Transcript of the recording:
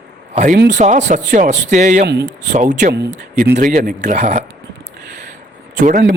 అహింసా సత్యమస్తేయం శౌచం ఇంద్రియ నిగ్రహ. చూడండి.